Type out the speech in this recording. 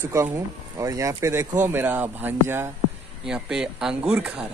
चुका हूँ और यहाँ पे देखो मेरा भांजा यहाँ पे अंगूर खा रहा।